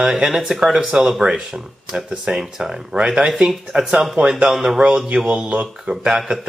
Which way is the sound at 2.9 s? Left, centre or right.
Right.